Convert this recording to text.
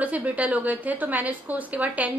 से ब्रिटल हो गए थे, तो मैंने इसको उसके बाद 10